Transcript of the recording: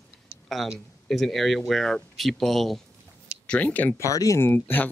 Is an area where people drink and party and have